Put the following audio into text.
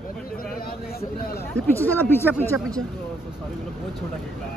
ये पीछे चला, पीछे पीछे पीछे। बहुत छोटा केक।